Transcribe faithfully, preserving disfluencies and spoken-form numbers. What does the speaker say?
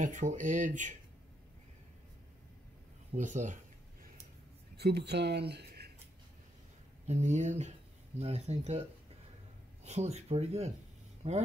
Natural edge with a Cubicon in the end, and I think that looks pretty good. All right.